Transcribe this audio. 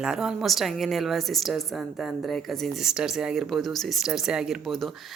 ಎಲ್ಲರೂ ಆಲ್ಮೋಸ್ಟ್ ಹಂಗೇನೆ ಅಲ್ವಾ ಸಿಸ್ಟರ್ಸ್ ಅಂತ ಅಂದರೆ, ಕಸಿನ್ ಸಿಸ್ಟರ್ಸೇ ಆಗಿರ್ಬೋದು, ಸಿಸ್ಟರ್ಸೇ ಆಗಿರ್ಬೋದು.